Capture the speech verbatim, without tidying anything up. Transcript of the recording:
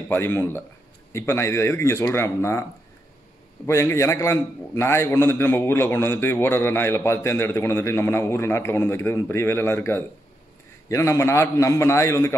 பதிமூணில். இப்போ நான் இதை எதுக்கு இங்கே சொல்கிறேன் அப்படின்னா, இப்போ எங்கள் எனக்கெல்லாம் நாயை கொண்டு வந்துட்டு நம்ம ஊரில் கொண்டு வந்துட்டு ஓடுற நாயில் பார்த்து தேர்ந்தெடுத்து கொண்டு வந்துட்டு நம்ம ஊரில் நாட்டில் கொண்டு வந்து வைக்கிறது ஒன்றும் பெரிய வேலையெல்லாம் இருக்காது. ஏன்னா நம்ம நாட்டு நம்ம நாயில் வந்து.